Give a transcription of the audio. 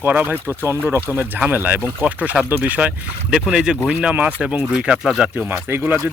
করা ভাই প্রচণ্ড রকমের ঝামেলা এবং কষ্টসাধ্য বিষয়। দেখুন এই যে ঘুইন্না মাছ এবং রুই কাতলা জাতীয় মাছ, এগুলা যদি